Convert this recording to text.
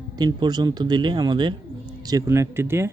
3 পর্যন্ত দিলে আমাদের যে কোনো একটি দিয়ে।